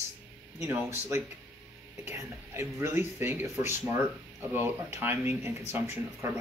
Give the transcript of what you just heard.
You know, so like, again, I really think if we're smart about our timing and consumption of carbohydrates,